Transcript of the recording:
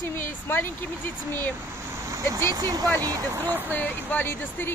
Семей с маленькими детьми, дети-инвалиды, взрослые инвалиды, старики.